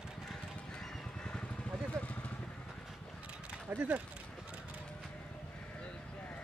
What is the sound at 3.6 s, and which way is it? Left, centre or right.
Speech, right.